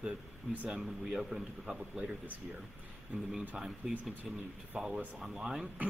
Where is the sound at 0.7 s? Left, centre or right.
Centre.